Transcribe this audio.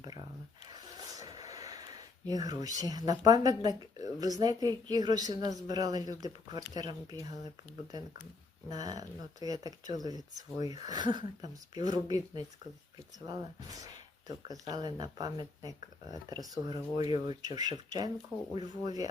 Брали. Є гроші. На пам'ятник, ви знаєте, які гроші в нас збирали люди, по квартирам бігали, по будинкам. Ну, то я так чула від своїх там співробітниць, колись працювала, то казали на пам'ятник Тарасу Григорійовичу Шевченку у Львові.